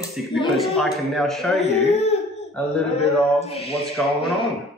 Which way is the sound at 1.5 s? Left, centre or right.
Centre.